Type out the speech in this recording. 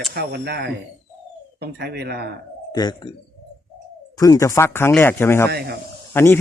จะเข้ากันได้ ต้องใช้เวลา แต่ เพิ่งจะฟักครั้งแรกใช่ไหมครับ ใช่ครับ อันนี้